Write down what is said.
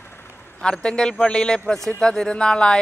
അർത്തുങ്കൽ പള്ളിയിലെ പ്രസിദ്ധ തിരുനാളായ.